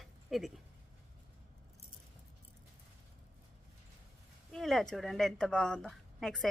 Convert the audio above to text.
ఇది ఇలా చూడండి ఎంత బాగుందో. నెక్స్ట్.